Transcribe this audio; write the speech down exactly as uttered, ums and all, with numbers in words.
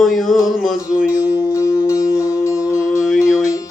Doyulmaz oy oy oy.